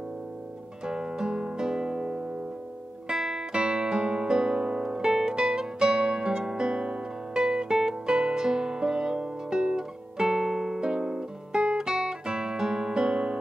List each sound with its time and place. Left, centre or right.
0.8 s music: centre
3.1 s guitar: centre